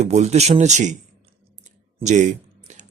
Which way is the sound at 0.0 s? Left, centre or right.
Right.